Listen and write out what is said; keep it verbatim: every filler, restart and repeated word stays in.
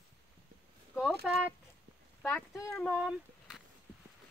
Go back. Back to your mom.